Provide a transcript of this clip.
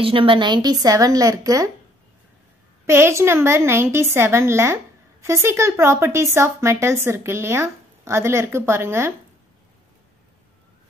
Page number 97ல இருக்கு. Page number 97ல physical properties of metals இருக்கு இல்லையா, அதில் இருக்கு பாருங்க.